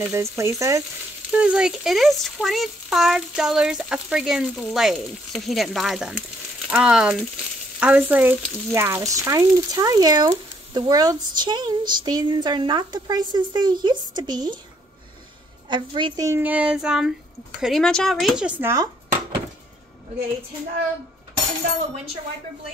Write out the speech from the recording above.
Of those places. He was like, it is $25 a friggin' blade. So he didn't buy them. I was like, yeah, I was trying to tell you, the world's changed. These are not the prices they used to be. Everything is pretty much outrageous now. Okay, $10 windshield wiper blade.